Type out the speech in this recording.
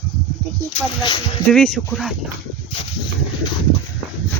Такий квадратний. Дивись акуратно.